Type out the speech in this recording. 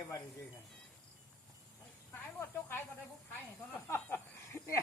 บัดนี้ ขายรถเจ้าขายก็ได้ ผมขายให้เท่านั้น